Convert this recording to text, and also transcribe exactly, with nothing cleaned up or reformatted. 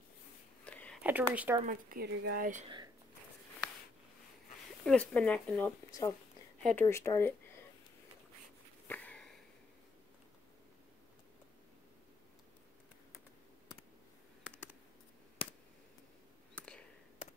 I had to restart my computer, guys. It's been acting up, so I had to restart it.